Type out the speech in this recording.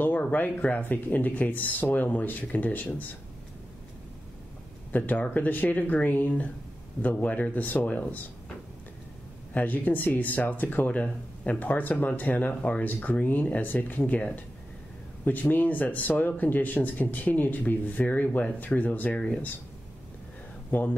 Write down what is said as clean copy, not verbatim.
Lower right graphic indicates soil moisture conditions. The darker the shade of green, the wetter the soils. As you can see, South Dakota and parts of Montana are as green as it can get, which means that soil conditions continue to be very wet through those areas. While